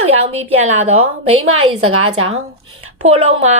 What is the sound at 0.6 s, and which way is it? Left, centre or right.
A woman's voice, right.